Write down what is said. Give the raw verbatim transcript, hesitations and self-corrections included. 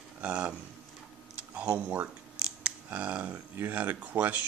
Um, homework. Uh, you had a question.